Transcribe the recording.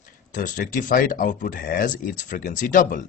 Thus, rectified output has its frequency doubled.